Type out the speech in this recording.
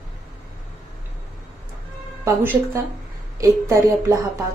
पाहू शकता, एक तारी आपला हा पाक.